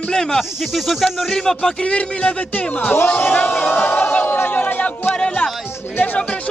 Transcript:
Emblema y estoy soltando rimas para escribir miles de temas. Con crayola y acuarela, de eso.